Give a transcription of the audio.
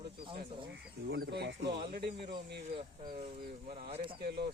చూసాను. సో ఇప్పుడు ఆల్రెడీ మీరు మీ మన ఆర్ఎస్కే లో.